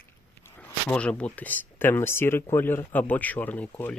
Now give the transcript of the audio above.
Може бути темно-сірий колір або чорний колір.